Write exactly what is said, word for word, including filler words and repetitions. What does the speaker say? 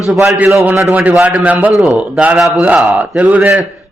మున్సిపాలిటీలో ఉన్నటువంటి వార్డు మెంబర్లు దాదాపుగా తెలుగుదే.